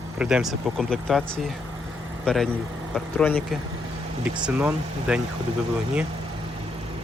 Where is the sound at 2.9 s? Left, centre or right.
Centre.